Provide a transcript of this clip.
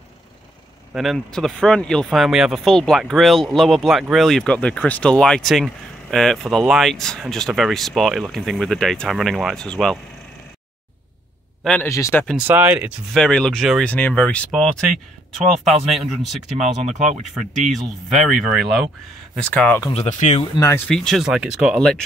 Then to the front, you'll find we have a full black grille, lower black grille. You've got the crystal lighting for the lights, and just a very sporty looking thing with the daytime running lights as well. Then as you step inside, it's very luxurious in here and very sporty. 12,860 miles on the clock, which for a diesel is very, very low. This car comes with a few nice features, like it's got electric